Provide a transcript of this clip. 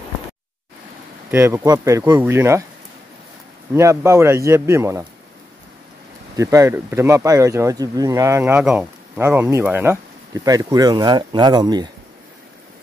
ကဲ ပကွၢ်ပဲာ်တခိၣ်ဝံၤလံနီၤ, ညၣ်ဘၣ်ဝဲဒၣ်ယဲၢ်ဘ့ၣ်မးနီၤ. ဒီပိုက် ပထမပိုက်တော့ ကျွန်တော်ကြည့်ပြီး ငါးကောင်မိပါတယ်နော်။ ဒီပိုက်တစ်ခုတည်းကို ငါးကောင်မိတယ်။